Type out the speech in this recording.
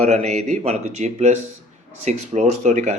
అనేది మనకు G+6 floors తోటి.